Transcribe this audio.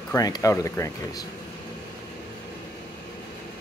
crank out of the crankcase.